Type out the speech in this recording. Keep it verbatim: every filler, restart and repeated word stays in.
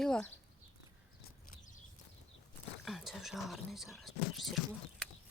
Це вже гарний, зараз теж зірву.